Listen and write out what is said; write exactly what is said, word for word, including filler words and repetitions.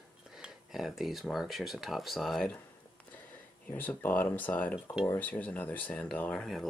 Have these marks. Here's a top side. Here's a bottom side, of course. Here's another sand dollar. We have a